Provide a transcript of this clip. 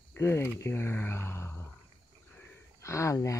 Good girl. Hello.